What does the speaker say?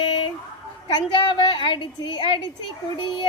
கஞ்சாவை அடிச்சு அடிச்சு குடிய.